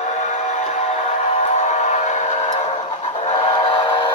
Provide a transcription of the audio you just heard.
(no speech)